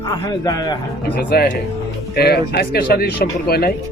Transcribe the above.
আহে যায় আহে। আচ্ছা, যায় আহে। আজকে শারীরিক সম্পর্ক হয় নাই?